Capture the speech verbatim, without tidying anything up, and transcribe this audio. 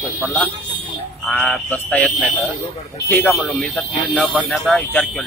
पेपरला आ, बसता येत नाही. तर ठीक आहे म्हणलो, मी तर फी न भरण्याचा विचार केला.